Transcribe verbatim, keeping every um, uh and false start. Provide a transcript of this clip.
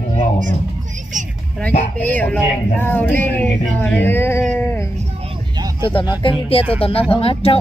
Nó chỉ bị ở lòng tao lên nó. Tôi tao nó cái tia tôi tao nó thằng nó trâu.